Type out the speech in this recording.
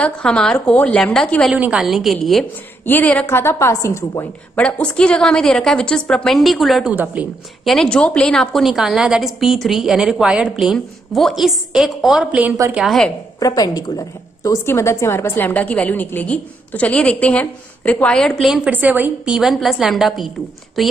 तक हमारे को लैम्डा की वैल्यू निकालने के लिए ये दे रखा था passing through point, but अब उसकी जगह हमें दे रखा है which is perpendicular to the plane, यानी जो प्लेन आपको निकालना है that is P3 यानी रिक्वायर्ड प्लेन, वो इस एक और प्लेन पर क्या है, परपेंडिकुलर है। तो उसकी मदद से हमारे पास लैम्डा की वैल्यू निकलेगी। तो चलिए देखते हैं, रिक्वायर्ड प्लेन फिर से वही P1 plus lambda P2, तो ये।